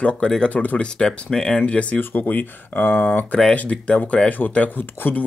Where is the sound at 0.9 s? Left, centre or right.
Centre; by 3.4 s left.